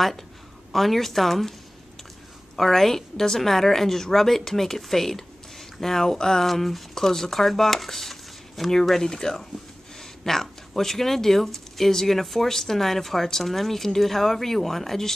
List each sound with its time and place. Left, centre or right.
0.7 s speech: centre
2.5 s speech: centre